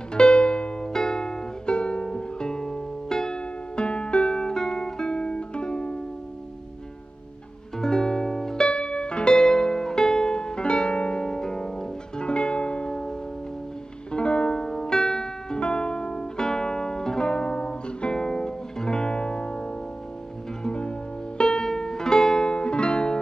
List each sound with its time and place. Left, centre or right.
0.1 s music: left
7.8 s music: centre
8.6 s music: left
12.2 s music: left
14.1 s music: left